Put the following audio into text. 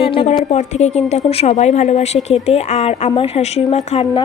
রান্না করার পর থেকে কিন্তু এখন সবাই ভালোবাসে খেতে। আর আমার শাশুড়ি মা খান না।